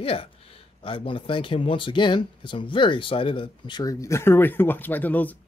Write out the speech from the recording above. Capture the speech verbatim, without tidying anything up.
Yeah, I want to thank him once again because I'm very excited. I'm sure everybody who watched my knows.